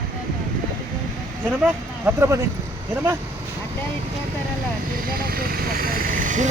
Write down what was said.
ಏನಮ್ಮ, ಹತ್ರ ಬನ್ನಿ. ಏನಮ್ಮ? ಅಡ್ಡ ಇಟ್ಕೋತಾರಲ್ಲ, ತಿರ್ಗಾಡಕ್ಕೆ.